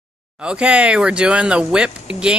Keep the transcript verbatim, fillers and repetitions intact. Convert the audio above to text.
Okay, we're doing the whip game.